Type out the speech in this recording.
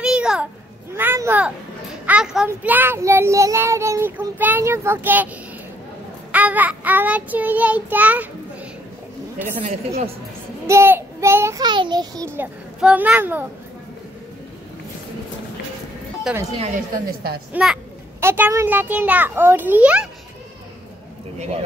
Amigos, vamos a comprar los helados de mi cumpleaños porque a Chuleta. ¿Te dejan elegirlos? Me deja elegirlo. Pues vamos. Toma, enséñales dónde estás. Estamos en la tienda Orlía.